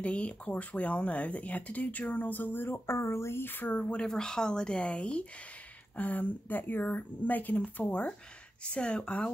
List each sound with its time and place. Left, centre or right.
0.0 s speech: centre
4.0 s speech: centre